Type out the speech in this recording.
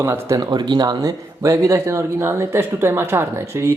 Ponad ten oryginalny, bo jak widać ten oryginalny też tutaj ma czarne, czyli